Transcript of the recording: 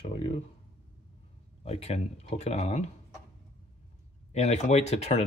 Show you. I can hook it on, and I can wait to turn it